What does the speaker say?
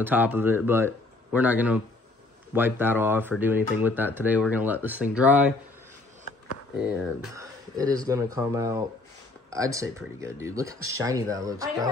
The top of it, but we're not going to wipe that off or do anything with that today. We're going to let this thing dry, and it is going to come out, I'd say, pretty good, dude. Look how shiny that looks, bro.